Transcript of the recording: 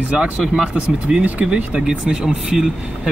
Ich sag's euch, macht das mit wenig Gewicht, da geht's nicht um viel.